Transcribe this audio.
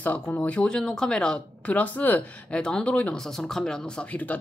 さ、この標準のカメラプラス、Android のさ、そのカメラのさ、フィルター。